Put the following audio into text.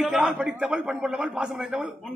படித்தவள், பண்புள்ளவள், பாசம் நிறைந்தவள்.